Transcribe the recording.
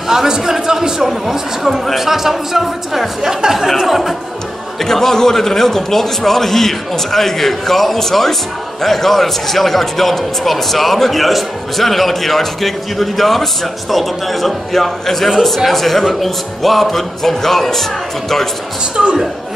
Ah, maar ze kunnen toch niet zonder ons, dus ze komen straks allemaal zelf weer terug. Ja. Ik heb wel gehoord dat er een heel complot is. We hadden hier ons eigen chaoshuis. Hè, chaos, gezellige adjudanten ontspannen samen. Juist. We zijn er al een keer uitgeknikkerd hier door die dames. Ja, stond ook nergens op. Ja, en ze hebben ons wapen van chaos verduisterd. Gestolen.